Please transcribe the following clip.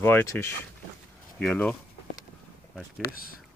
Whitish yellow like this.